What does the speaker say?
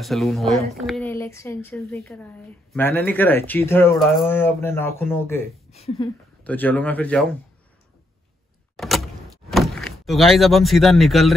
Salon हो। मेरे nail extensions भी कराए। मैंने नहीं कराए, चीथड़ उड़ाए हुए हैं अपने नाखूनों के। तो चलो मैं फिर जाऊं। तो गाइज अब हम सीधा निकल रहे।